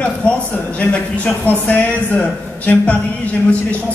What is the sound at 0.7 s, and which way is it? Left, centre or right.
Speech, left.